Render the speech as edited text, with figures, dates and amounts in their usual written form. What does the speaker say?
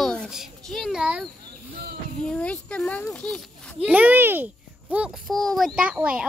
Do you know, viewers, the monkeys. Louis, walk forward that way.